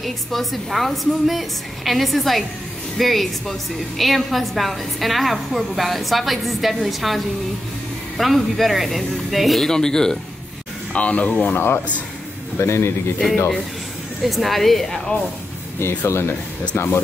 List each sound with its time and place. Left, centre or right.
0.0 s a woman's voice: centre
8.4 s a woman's voice: centre
9.7 s speech: centre
10.9 s speech: left
11.5 s speech: left
12.5 s a man's voice: left
14.2 s a woman's voice: centre
16.1 s a man's voice: left